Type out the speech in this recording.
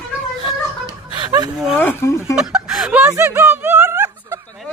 Masa gobor.